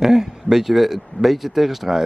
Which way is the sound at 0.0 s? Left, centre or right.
Centre.